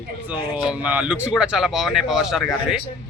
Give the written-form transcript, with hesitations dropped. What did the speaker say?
So looks కూడా చాలా బాగున్నాయి పవర్ స్టార్ గారివి.